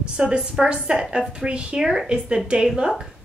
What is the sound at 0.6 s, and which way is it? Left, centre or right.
Speech, centre.